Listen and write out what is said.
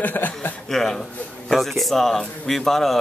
Yeah. Because it's we bought a